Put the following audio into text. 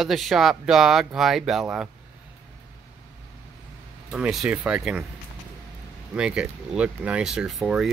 The shop dog. Hi, Bella. Let me see if I can make it look nicer for you.